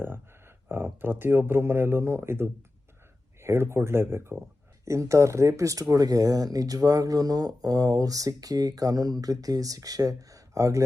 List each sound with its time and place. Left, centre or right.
0.0 s speech: right